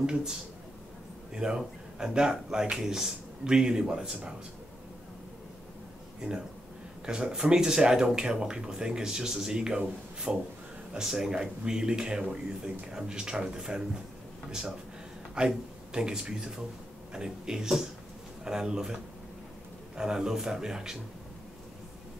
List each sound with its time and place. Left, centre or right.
0.0 s speech: centre
1.3 s speech: centre
7.1 s speech: centre
15.3 s speech: centre
20.0 s speech: centre